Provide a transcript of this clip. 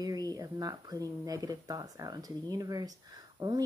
Of not putting negative thoughts out into the universe. Only.